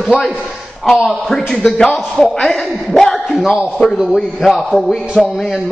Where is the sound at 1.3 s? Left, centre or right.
Centre.